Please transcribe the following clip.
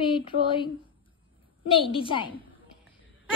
पे ड्राइंग नहीं, डिज़ाइन।